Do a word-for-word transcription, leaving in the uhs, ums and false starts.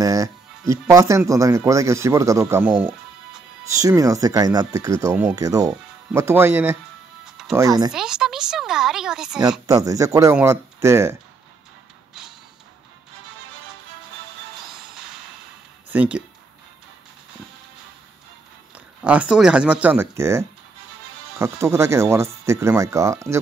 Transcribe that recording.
ね。いちパーセントのためにこれだけを絞るかどうかはもう趣味の世界になってくると思うけど、まあ、とはいえね。とはいえね。達成したミッションがあるようです。やったぜ。じゃあこれをもらって、Thank you。あ、ストーリー始まっちゃうんだっけ？獲得だけで終わらせてくれまいか。じゃあ。